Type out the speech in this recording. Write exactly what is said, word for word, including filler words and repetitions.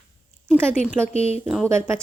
ఇంకా దీంట్లోకి ఉగాది పచ్చడి.